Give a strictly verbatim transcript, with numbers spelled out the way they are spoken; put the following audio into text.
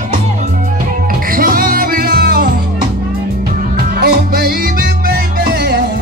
Come along, oh baby, baby.